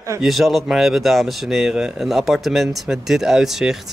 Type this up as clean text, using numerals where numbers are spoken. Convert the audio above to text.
Je zal het maar hebben, dames en heren. Een appartement met dit uitzicht.